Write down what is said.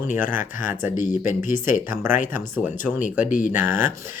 นี้ราคาจะดีเป็นพิเศษทำไร่ทำสวนช่วงนี้ก็ดีนะ